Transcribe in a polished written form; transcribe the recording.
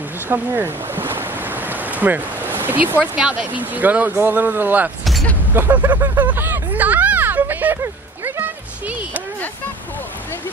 Just come here. Come here. If you force me out, that means you lose. Go a little to the left. Go a little to the left. Stop! Come here. You're trying to cheat. That's not cool.